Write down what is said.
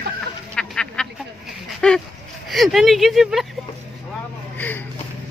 Nanigil si Brian.